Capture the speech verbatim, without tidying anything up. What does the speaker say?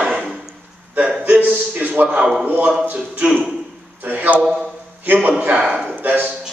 That this is what I want to do to help humankind. That's